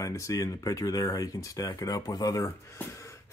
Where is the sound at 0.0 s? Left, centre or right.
Left.